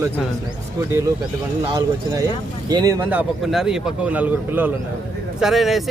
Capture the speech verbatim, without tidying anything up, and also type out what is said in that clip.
వచ్చినాయి, స్కూటీలు పెద్ద బండ్లు నాలుగు వచ్చినాయి. ఎనిమిది మంది ఆ పక్క ఉన్నారు, ఈ పక్క ఒక నలుగురు పిల్లలు ఉన్నారు. సరే అనేసి.